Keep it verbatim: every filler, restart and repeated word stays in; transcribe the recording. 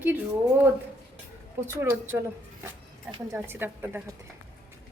কি রোদ, প্রচুর রোদ। চলো এখন যাচ্ছি ডাক্তার দেখাতে।